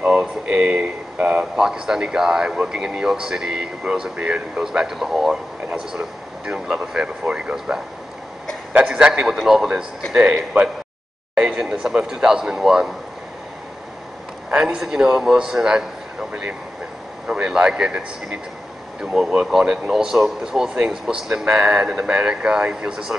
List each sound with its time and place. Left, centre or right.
0.0 s a man's voice: centre
14.5 s speech: centre